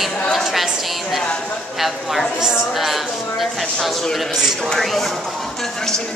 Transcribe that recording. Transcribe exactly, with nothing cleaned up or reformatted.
Interesting, that have marks um, that kind of tell a little bit of a story.